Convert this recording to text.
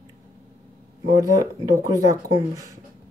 Bu arada 9 dakika olmuş.